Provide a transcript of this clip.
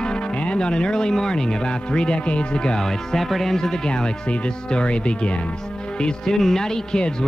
And on an early morning about 3 decades ago, at separate ends of the galaxy, this story begins. These two nutty kids were